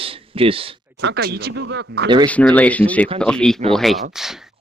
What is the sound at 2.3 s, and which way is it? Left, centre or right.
Speech, centre.